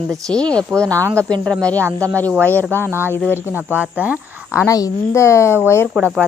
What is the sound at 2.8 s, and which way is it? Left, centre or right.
Speech, right.